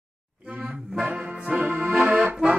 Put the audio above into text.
Im Märzen der